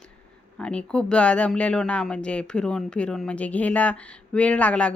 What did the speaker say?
आणि खूप दमलेलो ना, म्हणजे फिरून फिरून म्हणजे घ्यायला वेळ लागला.